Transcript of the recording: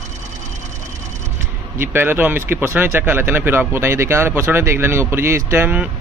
जी। पहले तो हम इसकी पसड़ें चेक कर लेते हैं ना, फिर आपको बताइए। देखें आपने पसड़ें देख लेनी ऊपर जी। इस टाइम।